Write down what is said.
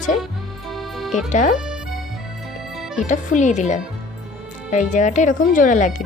এটা এটা ফুলিয়ে দিলাম, আর এই জায়গাটা এরকম জোড়া লাগিয়ে।